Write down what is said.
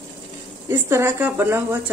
इस तरह का बना हुआ।